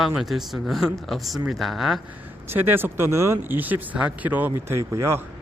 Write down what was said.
들 수는 없습니다. 최대 속도는 24km이고요.